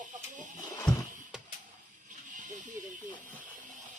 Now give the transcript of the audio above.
เต็มที่เต็มที่